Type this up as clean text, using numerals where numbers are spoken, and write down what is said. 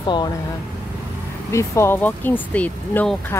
Before นะคะ Before walking street no car.